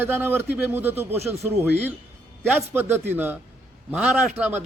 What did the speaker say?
मैदानावरती बेमुदत उपोषण सुरू होईल. त्याच पद्धतीनं महाराष्ट्रामधल्या.